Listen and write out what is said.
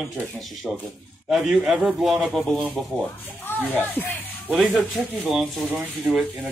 Trick, Mr. Stoker. Have you ever blown up a balloon before? You have. Well, these are tricky balloons, so we're going to do it in a